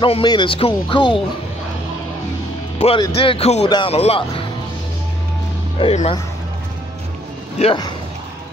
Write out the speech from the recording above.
Don't mean it's cool, cool, but it did cool down a lot. Hey, man. Yeah.